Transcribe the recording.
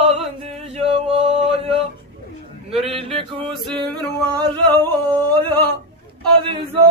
Mri likusi min waja waya.